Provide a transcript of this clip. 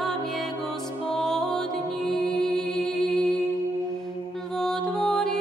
Bramie Gospodni.